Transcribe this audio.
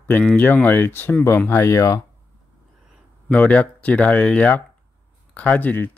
변경을 침범하여 노략질할 약 가질.